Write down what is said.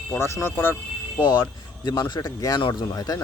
পড়াশোনা করার পর যে মানুষের একটা জ্ঞান অর্জন হয়, তাই না?